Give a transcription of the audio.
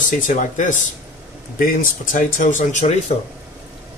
Eat it like this. Beans, potatoes and chorizo.